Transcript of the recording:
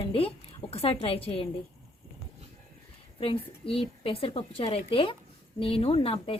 అండి. ఒకసారి ట్రై చేయండి ఫ్రెండ్స్. ఈ పెసరపప్పు చారు అయితే నేను నా బెస్ట్.